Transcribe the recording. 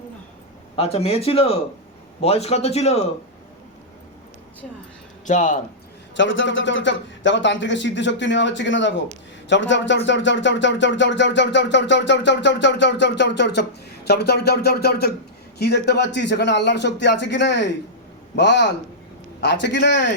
আচ্ছা, মেয়ে ছিল। বয়স কত ছিল? 4। চলো চলো চলো চলো চলো, দেখো তান্ত্রিকের সিদ্ধি শক্তি নেওয়া হচ্ছে কিনা দেখো। চলো চলো চলো চলো চলো চলো চলো চলো চলো চলো চলো চলো চলো চলো চলো চলো চলো চলো চলো চলো চলো চলো চলো চলো চলো চলো চলো চলো। কি দেখতে পাচ্ছি সেখানে? আল্লাহর শক্তি আছে কি নেই বল, আছে কি নেই?